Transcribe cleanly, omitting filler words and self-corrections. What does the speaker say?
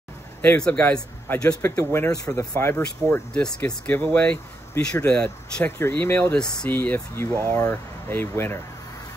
Hey, what's up guys? I just picked the winners for the Fibersport Discus giveaway. Be sure to check your email to see if you are a winner.